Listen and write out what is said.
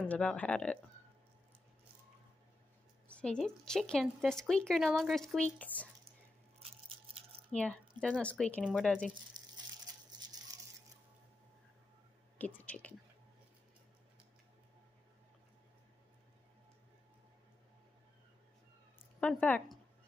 About had it. Say, this chicken, the squeaker no longer squeaks. Yeah, it doesn't squeak anymore, does he? Get the chicken. Fun fact.